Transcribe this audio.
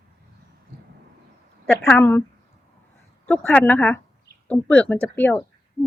แต่พลัม ทุกพันธุ์นะคะ ตรงเปลือกมันจะเปรี้ยว